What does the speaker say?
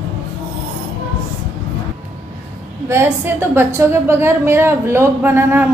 वैसे तो बच्चों के बगैर मेरा व्लॉग बनाना।